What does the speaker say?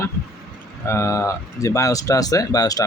যে বায়োসটা আছে, বায়োসটা।